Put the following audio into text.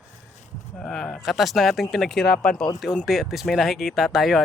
Katas ng ating pinaghirapan paunti-unti, at least may nakikita tayo.